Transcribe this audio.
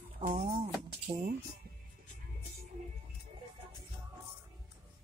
Oh, okay.